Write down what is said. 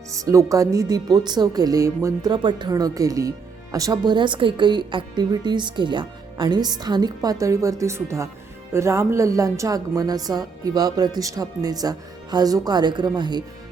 लोकांनी दीपोत्सव केले, मंत्रपठणं केली, अशा बऱ्याच काही काही ॲक्टिव्हिटीज केल्या आणि स्थानिक पातळीवरती सुद्धा रामलल्लांच्या आगमनाचा किंवा प्रतिष्ठापनेचा हा जो कार्यक्रम आहे.